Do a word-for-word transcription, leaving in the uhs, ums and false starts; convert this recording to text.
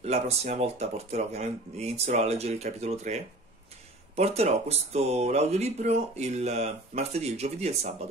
La prossima volta porterò, chiaramente, inizierò a leggere il capitolo tre. Porterò questo l'audiolibro il martedì, il giovedì e il sabato.